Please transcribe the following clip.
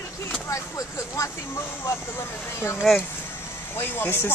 Right quick, 'cause once he move up the limousine, Hey, this is.